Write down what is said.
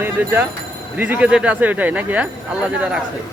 যেটা রিজিকে যেটা আছে ওইটাই নাকি? হ্যাঁ, আল্লাহ যেটা রাখছে।